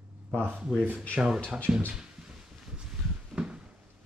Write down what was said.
Bath with shower attachment.